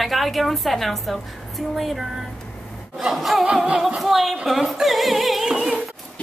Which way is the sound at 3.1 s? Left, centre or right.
Centre.